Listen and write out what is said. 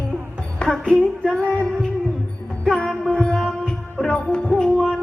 ถ้าคิดจะเล่น การเมืองเราควร